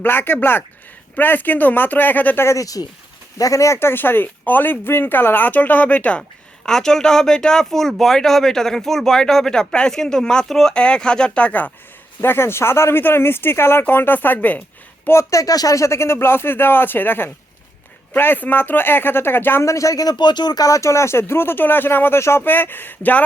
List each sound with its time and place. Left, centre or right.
0.0 s speech: left
2.6 s speech: left
3.8 s speech: left
6.7 s speech: centre; by 11.7 s left
12.2 s speech: left
15.1 s speech: left
19.6 s speech: left
20.6 s speech: left
22.4 s speech: left